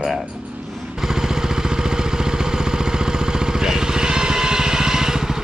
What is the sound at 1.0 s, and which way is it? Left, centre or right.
Vehicle, centre.